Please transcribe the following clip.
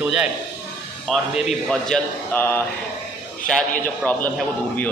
हो जाए और मे भी बहुत जल्द शायद ये जो प्रॉब्लम है वो दूर भी हो।